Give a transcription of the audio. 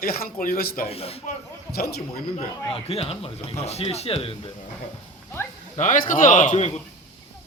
한 골 이러시다 이거. 전주 뭐 있는데. 아, 그냥 하는 말이죠. 이거 쉬어야 되는데. 나이스 커트. 아, 조용히.